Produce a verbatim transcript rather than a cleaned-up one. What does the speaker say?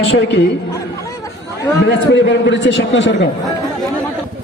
মহাশয়কে ব্যাজ পরিয়ে বরণ করেছে স্বপ্না সরকার।